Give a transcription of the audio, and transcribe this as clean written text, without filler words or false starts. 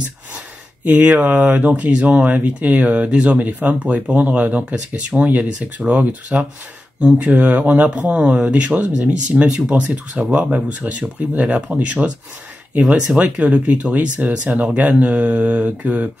Et donc ils ont invité des hommes et des femmes pour répondre donc à ces questions. Il y a des sexologues et tout ça. Donc on apprend des choses, mes amis. Même si vous pensez tout savoir, ben, vous serez surpris, vous allez apprendre des choses. Et c'est vrai que le clitoris, c'est un organe que